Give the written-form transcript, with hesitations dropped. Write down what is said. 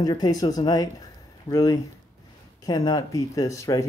100 pesos a night, really cannot beat this right here.